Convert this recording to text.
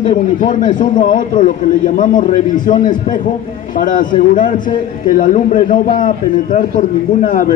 De uniformes uno a otro, lo que le llamamos revisión espejo, para asegurarse que la lumbre no va a penetrar por ninguna abertura.